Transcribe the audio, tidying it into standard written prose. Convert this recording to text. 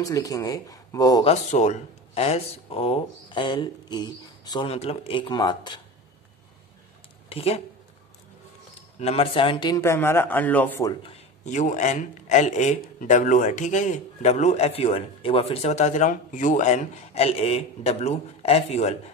लिखेंगे वो होगा soul, SOLE, soul मतलब एकमात्र, ठीक है। नंबर 17 पे हमारा अनलॉफुल, UNLAW है, ठीक है, ये WFUL, एक बार फिर से बता दे रहा हूँ, UNLAWFUL।